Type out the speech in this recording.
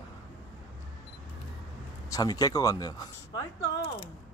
잠이 깰 것 같네요. 맛있다.